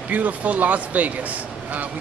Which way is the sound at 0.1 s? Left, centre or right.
Right.